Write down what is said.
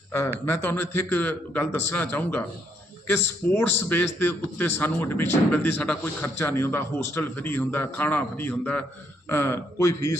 میں تہانوں ایتھے اک گل دسنا چاہوں گا کہ سپورٹس بیس دے اتے سانوں ایڈمیشن ملدی، ساڈا کوئی خرچہ نہیں ہوندا، ہاسٹل فری ہوندا، کھانا فری ہوندا، کوئی فیس۔